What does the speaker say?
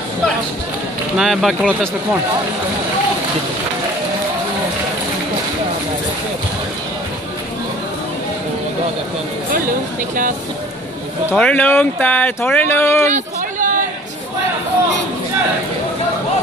Nej, jag bara kollar att det står kvar. Ta det lugnt, Niklas. Ta det lugnt där, ta det lugnt! Ta det lugnt!